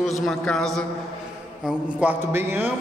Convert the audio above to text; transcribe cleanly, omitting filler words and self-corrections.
Uma casa, um quarto bem amplo.